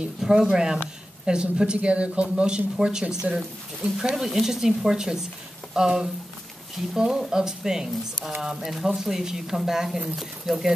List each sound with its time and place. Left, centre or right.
0.2 s a woman's voice: centre